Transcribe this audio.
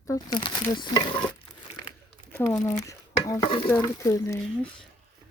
Burası. Tavanoz 650 TL'ymiş.